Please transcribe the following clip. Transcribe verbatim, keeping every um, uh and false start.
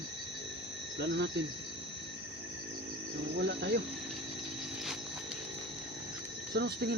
Plano natin. Wala tayo. So, ano sa tingin?